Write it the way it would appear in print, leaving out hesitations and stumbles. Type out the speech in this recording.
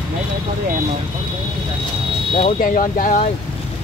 Mấy có đứa em không? Đeo khẩu trang vô anh trai ơi.